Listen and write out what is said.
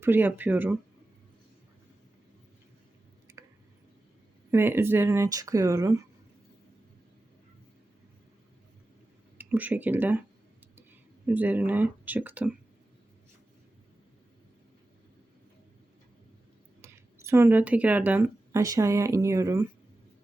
Yapıyorum ve üzerine çıkıyorum. Bu şekilde üzerine çıktım. Sonra tekrardan aşağıya iniyorum.